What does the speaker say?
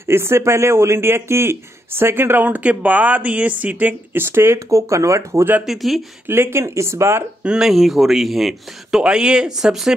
इससे पहले all India की सेकंड राउंड के बाद ये सीटें स्टेट को कन्वर्ट हो जाती थी, लेकिन इस बार नहीं हो रही हैं। तो आइए सबसे